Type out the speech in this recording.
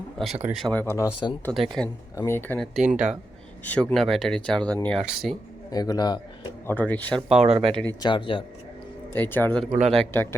আশা করি সবাই ভালো আছেন। তো দেখেন, আমি এখানে তিনটা শুকনা ব্যাটারি চার্জার নিয়ে আসছি। এগুলা অটোরিকশার powder battery charger. এই চার্জারগুলোর একটা একটা